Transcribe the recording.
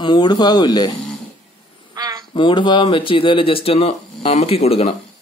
മൂട് ഭാഗമില്ലേ, മൂട് ഭാഗം വെച്ച് ഇതേലെ ജസ്റ്റ് ഒന്ന് അമക്കി കൊടുക്കണം.